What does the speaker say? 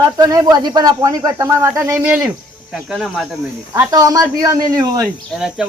તો નહીં બોજી, પણ આ પાણી કોઈ તમારા માટે નહીં મેલ્યું. ટંકાના માટે મેલી. આ તો અમાર પીવા મેલ્યું વળી. એટલે.